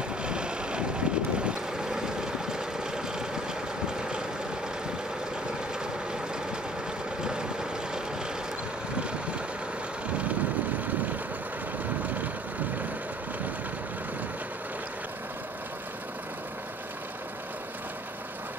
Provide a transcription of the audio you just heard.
(no speech)